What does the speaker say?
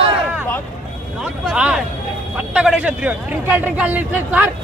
కొత్త quotation. Twinkle twinkle little star.